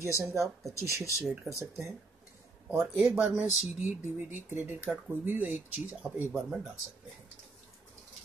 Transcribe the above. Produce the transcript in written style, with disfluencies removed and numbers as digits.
GSM का आप 25 sheets red कर सकते हैं और एक बार में CD, DVD, credit card कोई भी एक चीज़ आप एक बार में डाल सकते हैं।